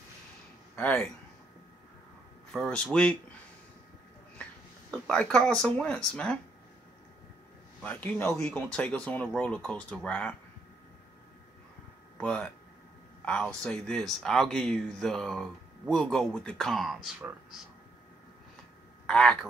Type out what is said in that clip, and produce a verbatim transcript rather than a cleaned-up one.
Hey, first week, look like Carson Wentz, man. Like, you know he gonna take us on a roller coaster ride. But I'll say this. I'll give you the, we'll go with the cons first. Accuracy.